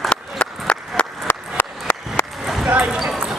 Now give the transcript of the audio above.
Dai.